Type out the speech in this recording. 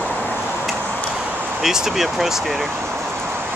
I used to be a pro skater.